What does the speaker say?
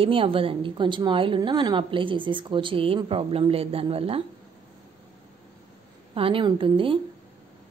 ఏమీ అవ్వదండి. కొంచెం ఆయిల్ ఉన్నా మనం అప్లై చేసేసుకోవచ్చు, ఏం ప్రాబ్లం లేదు, దానివల్ల బాగానే ఉంటుంది.